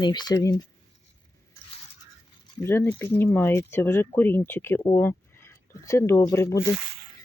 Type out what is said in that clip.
Він. Вже не піднімається, вже корінчики. О, то це добре буде.